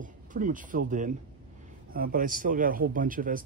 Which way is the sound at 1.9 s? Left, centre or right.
Right.